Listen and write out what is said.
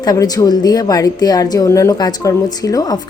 তারপরে ঝোল দিয়ে বাড়িতে আর যে অন্যান্য কাজকর্ম ছিল অফ।